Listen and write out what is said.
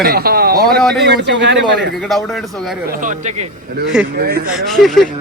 ഓനോന്റെ യൂട്യൂബിൽ വ്ലോഗ് എടുക്കും. അവിടെ ആയിട്ട് സ്വകാര്യം. ഹലോ.